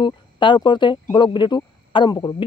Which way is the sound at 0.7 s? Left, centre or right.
Left.